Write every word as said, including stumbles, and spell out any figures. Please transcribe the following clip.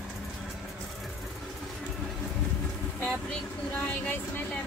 Fabric पूरा आएगा इसमें।